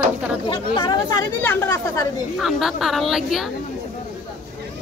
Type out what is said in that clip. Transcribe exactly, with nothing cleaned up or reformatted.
তারা দূরে তারা ছাড়ি দিলে আমরা রাস্তা ছাড়ি দিই। আমরা তারার লাগিয়া।